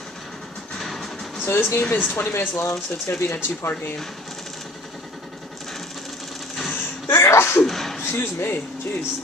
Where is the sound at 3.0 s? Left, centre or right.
Left.